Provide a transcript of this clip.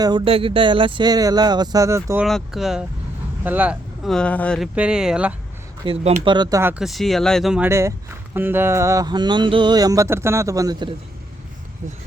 ಹುಡ್ಡ ಗಿಡ್ಡ ಎಲ್ಲ ಸೇರಿ ಎಲ್ಲ ಹೊಸದು ತೊಗೊಳಕ್ಕೆ ಎಲ್ಲ ರಿಪೇರಿ ಎಲ್ಲ ಇದು ಬಂಪರ್ ಹೊತ್ತು ಹಾಕಿಸಿ ಎಲ್ಲ ಇದು ಮಾಡಿ ಒಂದು 11.80ರ ತನಕ ಅದು ಬಂದೈತೆ ರೀ ಇದು.